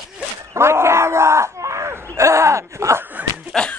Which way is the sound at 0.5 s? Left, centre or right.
Right.